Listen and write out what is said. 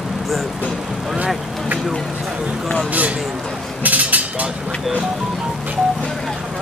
The black, you know, God's real name was. God's real name.